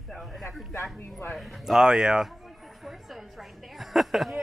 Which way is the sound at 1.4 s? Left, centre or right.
Centre.